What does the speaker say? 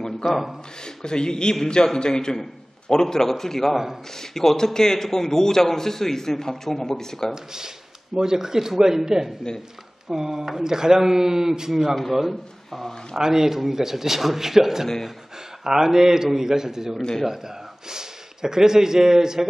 거니까. 그래서 이 문제가 굉장히 좀 어렵더라고요, 풀기가. 이거 어떻게 조금 노후 자금을 쓸 수 있는 좋은 방법이 있을까요? 뭐 이제 크게 두 가지인데, 이제 가장 중요한 건 아내의 동의가 절대적으로 필요하다. 아내의 동의가 절대적으로 필요하다. 자, 그래서 이제 제가